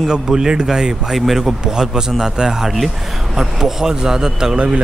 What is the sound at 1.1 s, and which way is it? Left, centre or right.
Speech, centre.